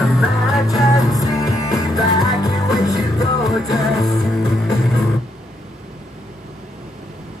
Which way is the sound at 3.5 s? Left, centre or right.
Centre.